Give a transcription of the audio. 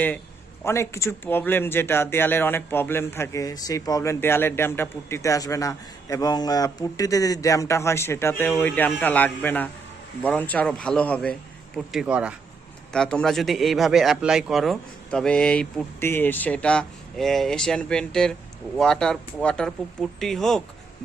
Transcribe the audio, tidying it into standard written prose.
অনেক কিছুর প্রবলেম, যেটা দেয়ালের অনেক প্রবলেম থাকে, সেই প্রবলেম দেয়ালের ড্যামটা পুট্টিতে আসবে না, এবং পুট্টিতে যদি ড্যামটা হয় সেটাতেও ওই ড্যামটা লাগবে না, বরঞ্চ আরও ভালো হবে পুট্টি করা। তা তোমরা যদি এইভাবে অ্যাপ্লাই করো তবে এই পুট্টি, সেটা এশিয়ান পেন্টের ওয়াটারপ্রুফ পুট্টি হোক।